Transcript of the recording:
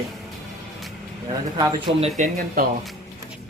เดี๋ยวเราจะพาไปชมในเต็นท์กันต่อ